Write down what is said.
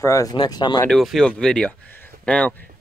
Surprise next time I do a field video. Now,